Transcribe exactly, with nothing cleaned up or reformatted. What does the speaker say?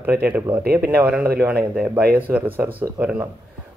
Separate ആയിട്ട് plot ചെയ്യുക. പിന്നെ ഒരെണ്ണത്തിൽ വേണമെങ്കിൽ എന്ത് ബയോസ്ഫിയർ റിസർവ്സ് ഒരെണ്ണം.